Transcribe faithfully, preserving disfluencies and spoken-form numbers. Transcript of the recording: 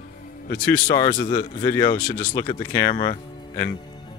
The two stars of the video should just look at the camera and